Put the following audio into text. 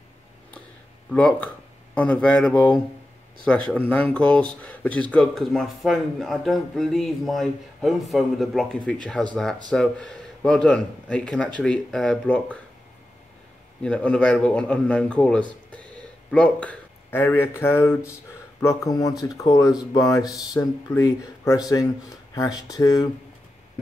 Block unavailable slash unknown calls, which is good because my phone, I don't believe my home phone with the blocking feature has that. So well done. It can actually block, unavailable on unknown callers. Block area codes, block unwanted callers by simply pressing #2.